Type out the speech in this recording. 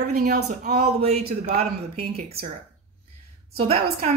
Everything else went all the way to the bottom of the pancake syrup. So that was kind